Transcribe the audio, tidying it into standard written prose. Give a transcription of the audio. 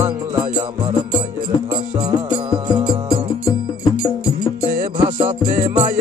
বাংলায় আমার মায়ের ভাষা, যে ভাষাতে মায়ের।